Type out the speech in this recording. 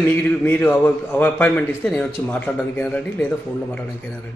మీరు అపాయింట్మెంట్ ఇస్తే నేను వచ్చి మాట్లాడడానికైనా రెడీ, లేదా ఫోన్లో మాట్లాడడానికైనా రెడీ.